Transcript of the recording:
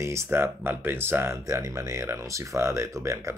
Malpensante, anima nera, non si fa, ha detto, beh, hanno